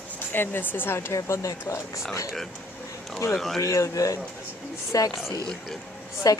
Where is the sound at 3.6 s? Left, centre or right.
Left.